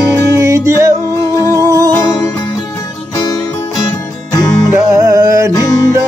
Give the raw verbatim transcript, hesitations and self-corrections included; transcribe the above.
तिम्रा निन्द्रा।